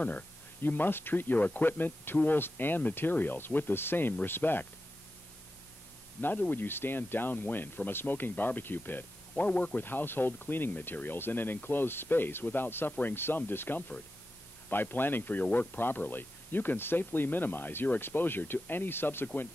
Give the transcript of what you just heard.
You must treat your equipment, tools, and materials with the same respect. Neither would you stand downwind from a smoking barbecue pit or work with household cleaning materials in an enclosed space without suffering some discomfort. By planning for your work properly, you can safely minimize your exposure to any subsequent